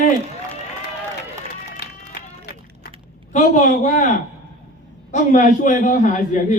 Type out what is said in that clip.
เขาบอกว่า ต้องมาช่วยเขาหาเสียงที่